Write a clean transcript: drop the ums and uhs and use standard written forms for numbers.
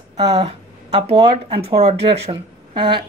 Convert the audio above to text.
upward and forward direction.